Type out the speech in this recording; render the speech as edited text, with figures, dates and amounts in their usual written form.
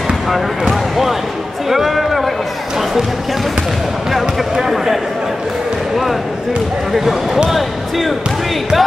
All right, here we go. 1, 2. Wait. Look at the camera? Yeah, look at the camera. Okay. 1, 2, okay, go. 1, 2, 3, go!